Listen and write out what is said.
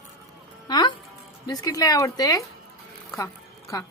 हा, बिस्किट लय आवडते. खा खा.